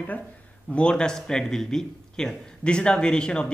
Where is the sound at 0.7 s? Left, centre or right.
Centre.